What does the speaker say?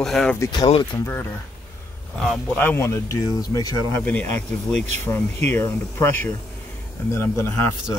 Have the catalytic converter. What I want to do is make sure I don't have any active leaks from here under pressure, and then I'm going to have to